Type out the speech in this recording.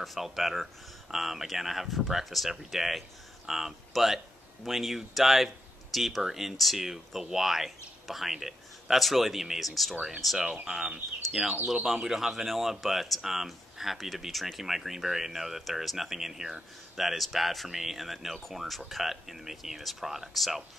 Felt better. Again, I have it for breakfast every day. But when you dive deeper into the why behind it, that's really the amazing story. And so, you know, a little bummed we don't have vanilla, but happy to be drinking my Greenberry and know that there is nothing in here that is bad for me and that no corners were cut in the making of this product. So.